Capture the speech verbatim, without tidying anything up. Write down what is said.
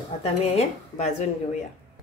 आतां आमी हें भाजून घेवया.